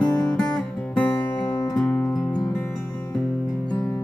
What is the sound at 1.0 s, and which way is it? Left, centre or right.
Music, left.